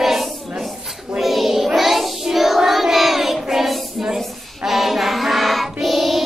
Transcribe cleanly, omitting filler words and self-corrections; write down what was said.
Christmas. We wish you a Merry Christmas and a Happy.